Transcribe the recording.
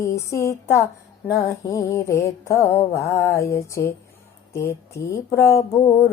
સીતા નહીં રે થવાય છે. તેથી પ્રભુ.